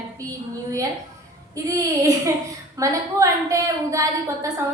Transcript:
Happy new year. ఇది మనకు అంటే ఉగాది కొత్త సంవత్సరం.